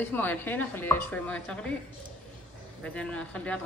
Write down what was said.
أضيف مويه الحين، اخلي شوي مويه تغلي، بعدين اخلي.